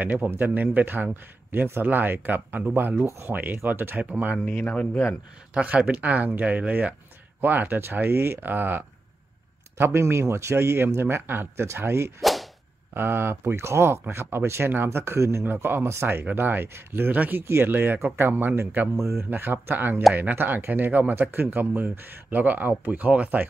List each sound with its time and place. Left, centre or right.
0.0 s a man's voice: right
3.1 s speech: right
3.3 s a man's voice: right
4.0 s speech: right
4.6 s speech: left
5.5 s a man's voice: right
9.8 s speech: right
12.2 s whip: centre
12.9 s speech: right
15.4 s a man's voice: right
18.9 s speech: right
19.4 s a man's voice: right